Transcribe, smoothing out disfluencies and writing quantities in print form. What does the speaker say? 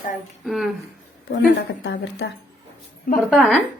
Phone ನೋಡಕತ್ತಾ ಬರ್ತಾ. ಬರ್ತಾ.